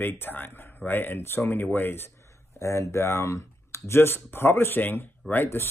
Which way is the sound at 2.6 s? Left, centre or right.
Left.